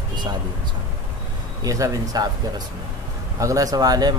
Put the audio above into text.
इक़्तिसादी इंसाफ। ये सब इंसाफ के किस्में। अगला सवाल है।